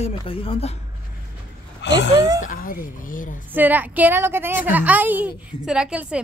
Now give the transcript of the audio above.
Me caí, ¿onda? ¿Eso? Ah, de veras. ¿Será? ¿Qué era lo que tenía? ¿Será? Ay, ¿será que el